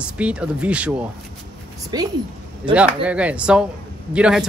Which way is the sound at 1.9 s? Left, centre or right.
Centre.